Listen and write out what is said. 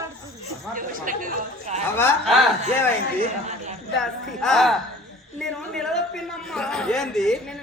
అవ్వా, ఏమైంది? దాసి, నేను నిలదప్పినమ్మా. ఏంది? నేను.